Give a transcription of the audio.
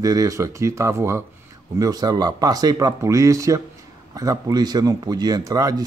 Endereço aqui, estava o meu celular. Passei para a polícia, mas a polícia não podia entrar, disse.